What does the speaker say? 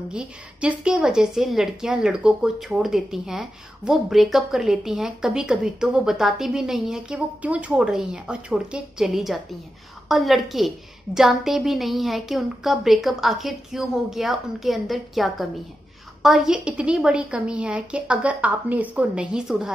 जिसके वजह से लड़कियां लड़कों को छोड़ देती हैं, वो ब्रेकअप कर लेती हैं। कभी कभी तो वो बताती भी नहीं है कि वो क्यों छोड़ रही हैं और छोड़ के चली जाती हैं। और लड़के जानते भी नहीं हैं कि उनका ब्रेकअप आखिर क्यों हो गया, उनके अंदर क्या कमी है। और ये इतनी बड़ी कमी है कि अगर आपने इसको नहीं सुधारा।